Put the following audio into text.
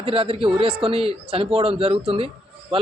రాత్రికి ఉరేసుకొని చనిపోవడం జరుగుతుంది.